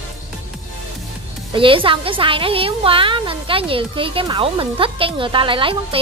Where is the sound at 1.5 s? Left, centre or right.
Right.